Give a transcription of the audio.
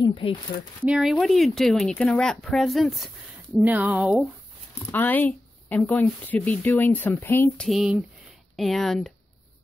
Paper. Mary, what are you doing? You going to wrap presents? No, I am going to be doing some painting and